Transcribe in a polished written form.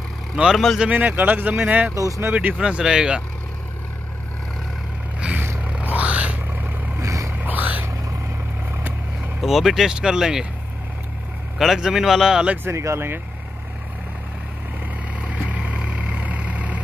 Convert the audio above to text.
Normal ज़मीन है, कड़क ज़मीन है तो उसमें भी डिफरेंस रहेगा। तो वो भी टेस्ट कर लेंगे, कड़क ज़मीन वाला अलग से निकालेंगे।